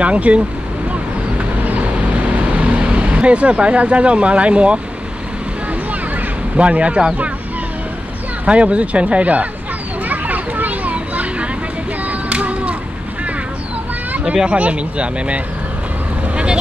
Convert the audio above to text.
郎君，黑色白色叫做马来貘。不然你要叫什么？它又不是全黑的。要不要换个名字啊，妹妹？